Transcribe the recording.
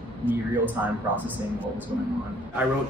Me real-time processing what was going on. I wrote